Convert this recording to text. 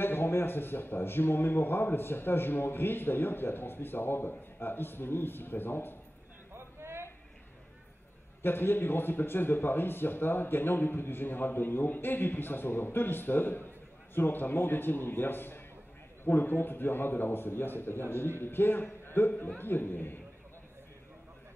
Grand-mère, c'est Cirta, jument mémorable, Cirta, jument grise d'ailleurs, qui a transmis sa robe à Isménie, ici présente. Quatrième du Grand Steeplechase de Paris, Cirta, gagnant du prix du Général Dogno et du prix Saint-Sauveur de Listed, sous l'entraînement d'Étienne Linders, pour le compte du haras de la Rosselière, c'est-à-dire Nelly et Pierre de la Guillonnière.